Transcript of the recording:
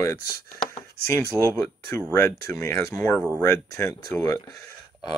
It seems a little bit too red to me. It has more of a red tint to it.